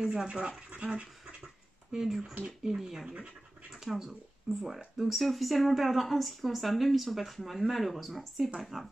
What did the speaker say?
Les abats, hop. Et du coup, il y avait 15 euros. Voilà. Donc c'est officiellement perdant en ce qui concerne le Mission Patrimoine. Malheureusement, c'est pas grave.